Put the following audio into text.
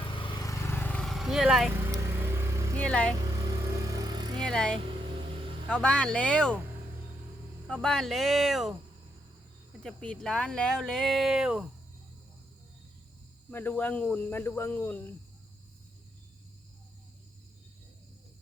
นี่อะไร นี่อะไร นี่อะไร เข้าบ้านเร็ว เข้าบ้านเร็ว มันจะปิดร้านแล้วเร็ว มาดูองุ่น มาดูองุ่น